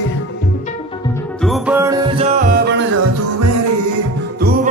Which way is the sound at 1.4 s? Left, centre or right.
Centre.